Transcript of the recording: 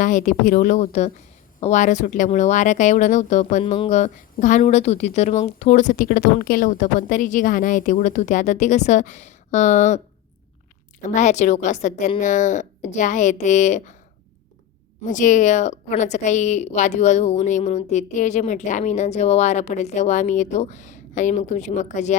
आहे ते फिरवलं होतं. वारं सुटल्यामुळं, वारं काय एवढं नव्हतं, पण मग घाण उडत होती, तर मग थोडंसं तिकडं तोंड केलं होतं, पण तरी जी घाण आहे ते उडत होती. आता ते कसं बाहेरचे लोकं असतात, त्यांना जे आहे ते म्हणजे कोणाचं काही वादविवाद होऊ नये म्हणून ते ते जे म्हटले, आम्ही ना जेव्हा वारा पडेल तेव्हा आम्ही येतो आणि मग तुमची मका जी.